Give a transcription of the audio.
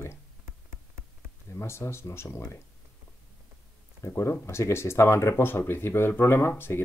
De masas no se mueve. ¿De acuerdo? Así que si estaba en reposo al principio del problema, seguirá.